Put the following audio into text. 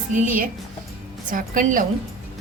लिहिली आहे झाकण लावून.